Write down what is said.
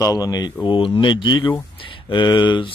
Представлений у неділю.